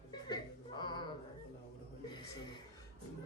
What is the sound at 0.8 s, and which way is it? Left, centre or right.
Music, centre.